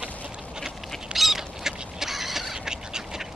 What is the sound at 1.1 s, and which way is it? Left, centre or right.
Duck, centre.